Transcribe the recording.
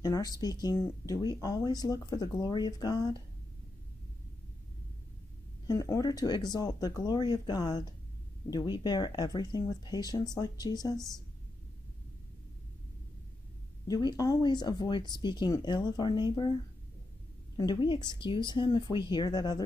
In our speaking, do we always look for the glory of God? In order to exalt the glory of God, do we bear everything with patience like Jesus? Do we always avoid speaking ill of our neighbor? And do we excuse him if we hear that others